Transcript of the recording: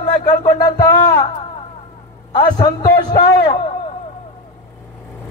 ಕಳ್ಕೊಂಡಂತ ಆ ಸಂತೋಷ್ ರಾವ್.